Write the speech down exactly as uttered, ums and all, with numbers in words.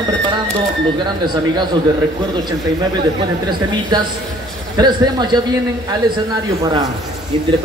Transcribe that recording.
Preparando los grandes amigazos de Recuerdo ochenta y nueve después de tres temitas. Tres temas ya vienen al escenario para interpretar.